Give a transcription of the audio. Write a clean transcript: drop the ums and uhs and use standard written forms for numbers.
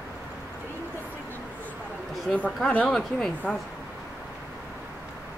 Tá chovendo pra caramba aqui, velho, em casa.